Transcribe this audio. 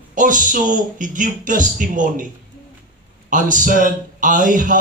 Also, he gave testimony and said, "I have